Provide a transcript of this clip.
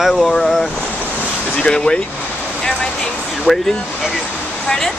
Hi, Laura. Is he going to wait? There are my things. You waiting? Okay. Pardon?